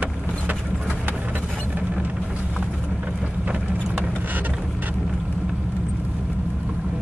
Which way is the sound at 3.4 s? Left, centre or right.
Right.